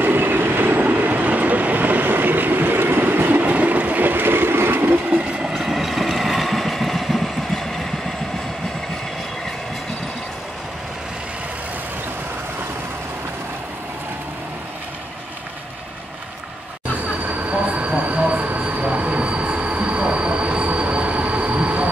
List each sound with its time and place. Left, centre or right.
0.0 s train: right
5.1 s vehicle: centre
5.5 s vehicle: centre
17.2 s train: right